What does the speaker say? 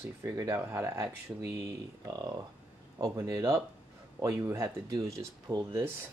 Figured out how to actually open it up. All you would have to do is just pull this.